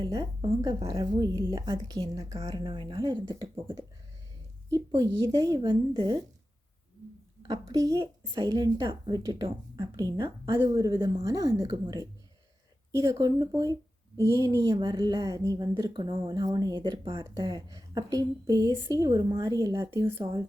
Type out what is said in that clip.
அவங்க வரவும் இல்லை, அதுக்கு என்ன காரணம் வேணாலும் இருந்துட்டு போகுது. இப்போ இதை வந்து அப்படியே சைலண்ட்டாக விட்டுட்டோம் அப்படின்னா அது ஒரு விதமான அணுகுமுறை. இதை கொண்டு போய் ஏன் நீ வரல, நீ வந்திருக்கணும், நான் உன்னை எதிர்பார்த்தேன் அப்படின்னு பேசி ஒரு மாதிரி எல்லாத்தையும் சால்வ்.